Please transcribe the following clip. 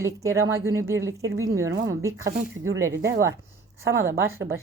Ama günübirliktir bilmiyorum ama bir kadın figürleri de var. Sana da başlı başına.